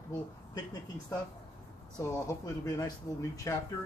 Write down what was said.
Picnicking stuff. So hopefully it'll be a nice little new chapter.